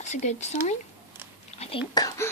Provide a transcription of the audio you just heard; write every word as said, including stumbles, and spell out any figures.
That's a good sign, I think.